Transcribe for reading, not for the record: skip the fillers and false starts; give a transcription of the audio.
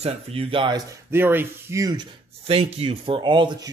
For you guys. They are a huge thank you for all that you